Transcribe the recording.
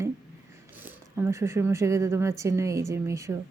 আমার শ্বশুরমশাইকে তো তোমরা চেনোই, এই যে মেশো।